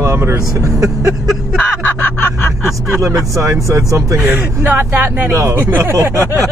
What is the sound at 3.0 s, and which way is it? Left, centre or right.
Speech, right.